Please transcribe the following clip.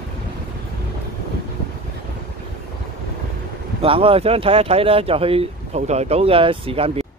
嗱，我又想睇一睇咧，就去蒲台島嘅時間表。